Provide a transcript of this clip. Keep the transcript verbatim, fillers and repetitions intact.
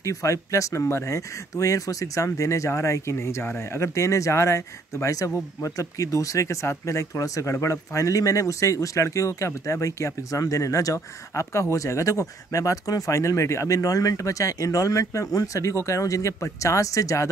Five plus number हैं, तो वो air force exam देने जा रहा है कि नहीं जा रहा है। अगर देने जा रहा है तो भाई साहब वो मतलब कि दूसरे के साथ में लाइक थोड़ा सा गड़बड़। अब फाइनली मैंने उससे उस लड़के को क्या बताया भाई कि आप एग्ज़ाम देने ना जाओ, आपका हो जाएगा। देखो मैं बात करूँ फाइनल मेरिट, अब इनरोलमेंट बचा है, इनरोलमेंट में उन सभी को कह रहा हूँ जिनके पचास से ज़्यादा।